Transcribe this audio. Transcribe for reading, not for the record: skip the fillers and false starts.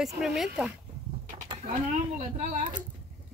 Experimentar. Vai não, mulher, pra lá.